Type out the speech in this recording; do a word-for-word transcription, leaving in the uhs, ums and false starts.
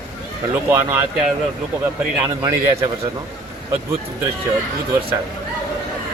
પણ લોકો આનો અત્યારે લોકો ફરીને આનંદ માણી રહ્યા છે વરસાદનો. અદ્ભુત દ્રશ્ય, અદ્ભુત વરસાદ.